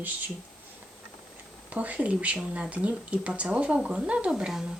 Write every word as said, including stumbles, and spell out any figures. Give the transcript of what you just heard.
Pochylił się nad nim i pocałował go na dobranoc.